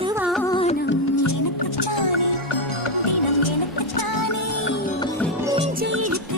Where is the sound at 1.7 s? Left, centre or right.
Left.